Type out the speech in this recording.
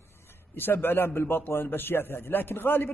يسبب آلام بالبطن، بأشياء ثانية، لكن غالبا.